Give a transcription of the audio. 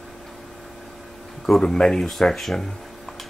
Go to menu section.